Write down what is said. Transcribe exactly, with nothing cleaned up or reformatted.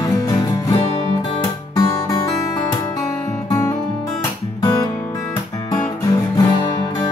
(no speech)